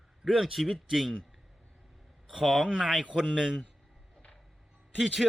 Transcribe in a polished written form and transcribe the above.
เรื่องชีวิตจริง ของนายคนหนึ่ง ที่เชื่อ